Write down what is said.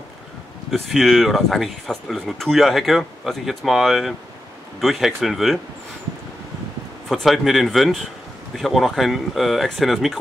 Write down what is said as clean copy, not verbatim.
Ist viel, oder ist eigentlich fast alles nur Thuja-Hecke, was ich jetzt mal durchhäckseln will. Verzeiht mir den Wind. Ich habe auch noch kein externes Mikro.